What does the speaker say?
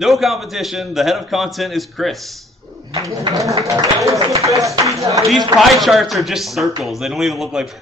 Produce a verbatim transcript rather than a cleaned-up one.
No competition. The head of content is Chris. That was the best speech. These pie charts are just circles. They don't even look like.